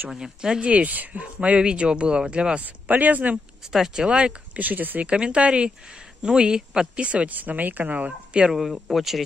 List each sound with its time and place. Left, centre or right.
0.1 s a man's voice: right
0.6 s speech: right
0.8 s speech: right
1.2 s speech: right
1.6 s speech: right
2.6 s speech: right
3.9 s speech: right
4.6 s speech: right
5.0 s a man's voice: right
7.0 s speech: right
7.2 s speech: right
7.8 s speech: right
8.5 s speech: centre